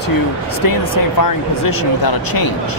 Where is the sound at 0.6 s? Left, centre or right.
Left.